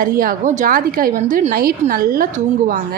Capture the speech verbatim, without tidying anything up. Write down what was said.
சரியாகும். ஜாதிக்காய் வந்து நைட் நல்லா தூங்குவாங்க.